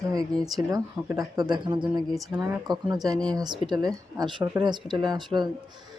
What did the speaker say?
হয়ে গিয়েছিল, ওকে ডাক্তার দেখানোর জন্য গিয়েছিলাম। আমি আর কখনো যাইনি এই হসপিটালে। আর সরকারি হসপিটালে আসলে।